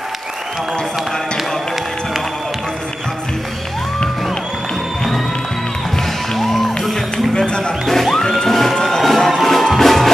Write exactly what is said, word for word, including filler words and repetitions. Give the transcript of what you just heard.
Come on, somebody give our coordinator a round of applause as he comes in. You can do better than that. You can do better than that. You can do better.